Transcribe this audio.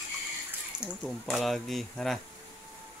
Oh, tumpah lagi. Nah.